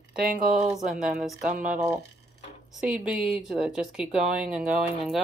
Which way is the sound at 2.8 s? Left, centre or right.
Centre.